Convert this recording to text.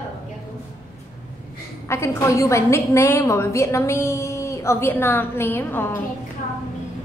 I can call you by nickname or by Vietnamese or Vietnam name or You can call me.